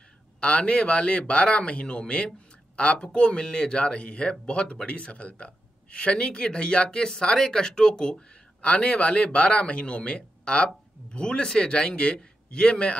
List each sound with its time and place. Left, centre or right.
0.4 s speech: left